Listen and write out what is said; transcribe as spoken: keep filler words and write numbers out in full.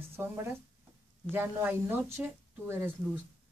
Sombras, ya no hay noche, tú eres luz.